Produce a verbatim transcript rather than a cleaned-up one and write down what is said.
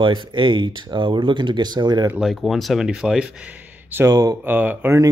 Five eight. Uh, we're looking to get sell it at like one seventy-five. So uh, earning.